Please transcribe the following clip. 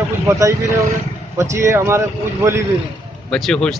कुछ बताई भी नहीं उन्हें, बच्ची है हमारे, कुछ बोली भी नहीं। बच्चे खुश।